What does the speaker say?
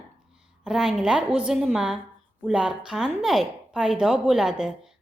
Ranglar o'zi nima? Ular qanday paydo bo'ladi?